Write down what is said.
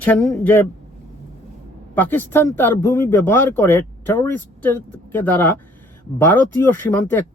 যে পাকিস্তান তার ভূমি ব্যবহার করে টেরোরিস্টকে দ্বারা ভারতীয় সীমান্তে।